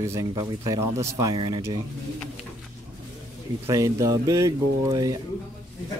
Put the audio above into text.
Losing, but we played all this fire energy. We played the big boy.